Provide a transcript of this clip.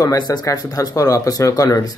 मैं संस्कार सुधांशु और वापस एक और।